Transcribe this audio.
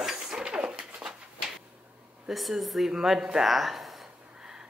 This is the mud bath.